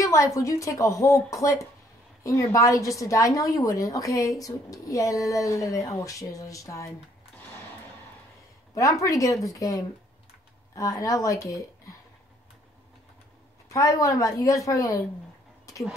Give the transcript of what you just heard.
Real life, would you take a whole clip in your body just to die? No, you wouldn't. Okay, so yeah. Oh shit, I just died. But I'm pretty good at this game, and I like it. Probably one of my, you guys probably gonna.